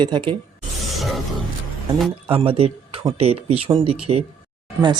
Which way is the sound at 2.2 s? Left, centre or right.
Centre.